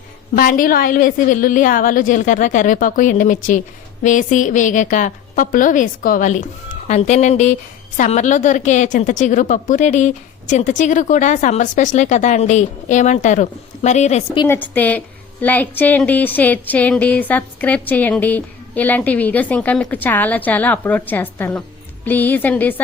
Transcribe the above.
బాండీలో ఆయిల్ వేసి వెల్లుల్లి, ఆవాలు, జీలకర్ర, కరివేపాకు, ఎండుమిర్చి వేసి వేగాక పప్పులో వేసుకోవాలి. అంతేనండి, సమ్మర్లో దొరికే చింత చిగురు పప్పు రెడీ. చింత చిగురు కూడా సమ్మర్ స్పెషలే కదా అండి, ఏమంటారు? మరి రెసిపీ నచ్చితే లైక్ చేయండి, షేర్ చేయండి, సబ్స్క్రైబ్ చేయండి. ఇలాంటి వీడియోస్ ఇంకా మీకు చాలా చాలా అప్లోడ్ చేస్తాను. ప్లీజ్ అండి.